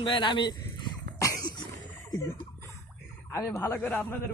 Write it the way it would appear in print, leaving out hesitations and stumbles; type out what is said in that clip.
আমি ভালো করে আপনাদের।